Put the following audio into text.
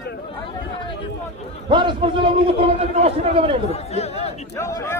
Faris Mirzolar urug' o'tirganda meni oshinglar deb.